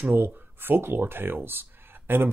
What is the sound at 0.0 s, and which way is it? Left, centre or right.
Speech, right.